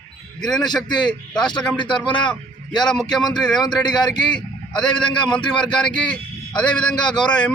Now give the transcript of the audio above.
గిరిజన శక్తి రాష్ట్ర కమిటీ తరఫున ఇవాళ ముఖ్యమంత్రి రేవంత్ రెడ్డి గారికి, అదేవిధంగా మంత్రివర్గానికి, అదేవిధంగా గౌరవ.